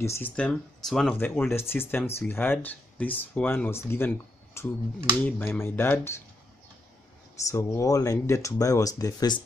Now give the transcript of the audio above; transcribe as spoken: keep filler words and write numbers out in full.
System. It's one of the oldest systems we had. This one was given to me by my dad. So all I needed to buy was the face.